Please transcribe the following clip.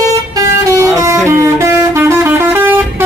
Asik.